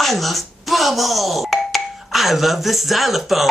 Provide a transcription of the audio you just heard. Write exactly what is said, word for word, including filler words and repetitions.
I love bubble. I love this xylophone.